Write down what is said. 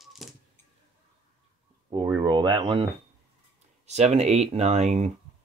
We'll re-roll that one. 7, 8, 9.